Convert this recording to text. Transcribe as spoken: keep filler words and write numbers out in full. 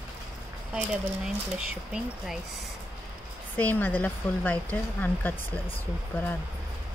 Five double nine plus shipping price. Same அதில் full white அன்கட்ஸில் சூப்பராக இருக்கும்.